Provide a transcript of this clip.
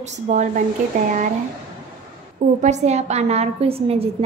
Ball बनके तैयार है। ऊपर से आप अनार को इसमें जितना।